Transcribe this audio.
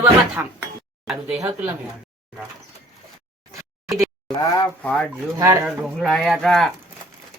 बाबा थांब, दारू दे हा तुला मी. फार जीव माझा डोंगला आहे आता.